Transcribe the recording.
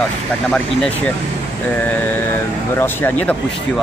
Tak na marginesie Rosja nie dopuściła